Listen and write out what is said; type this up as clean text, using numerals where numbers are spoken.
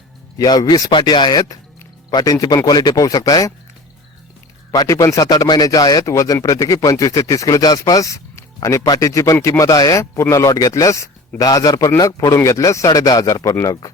या 20 पाटी आहेत. पाटींची पण क्वालिटी पाहू शकताय. पाटी पण 7-8 महिन्याच्या आहेत. वजन प्रत्येकी 25 ते 30 किलोच्या आसपास. आणि पाटीची पण किंमत आहे, पूर्ण लॉट घेतल्यास 10,000 पर नग, फोडून घेतल्यास 10,500 पर नग.